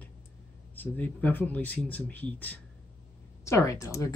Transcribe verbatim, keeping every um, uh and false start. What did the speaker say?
So they've definitely seen some heat. It's all right though. They're good.